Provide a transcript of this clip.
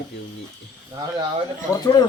കുറച്ചുകൂടെ.